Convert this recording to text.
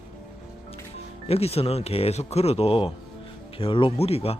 여기서는 계속 걸어도 별로 무리가